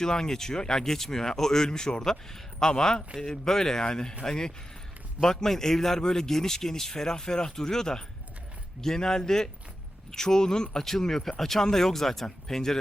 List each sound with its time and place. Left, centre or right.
0.0 s speech: left
0.9 s speech: centre
10.8 s speech: centre